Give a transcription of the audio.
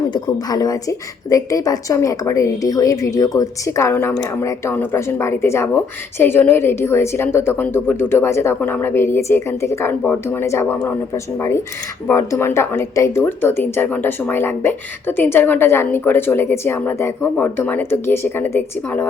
আমি তো খুব ভালো আছি। তো দেখতেই পাচ্ছ আমি একেবারে রেডি হয়ে ভিডিও করছি, কারণ আমরা একটা অন্নপ্রাশন বাড়িতে যাব, সেই জন্যই রেডি হয়েছিলাম। তো তখন দুপুর 2টো বাজে, তখন আমরা বেরিয়েছি এখান থেকে, কারণ বর্ধমানে যাব আমরা অন্নপ্রাশন বাড়ি। বর্ধমানটা অনেকটাই দূর, তো 3-4 ঘন্টা সময় লাগবে। তো 3-4 ঘন্টা জার্নি করে চলে গেছি আমরা দেখো বর্ধমানে। তো গিয়ে সেখানে দেখছি ভালো।